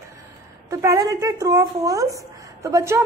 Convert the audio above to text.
तो पहले देखते हैं ट्रू और फॉल्स। तो बच्चों,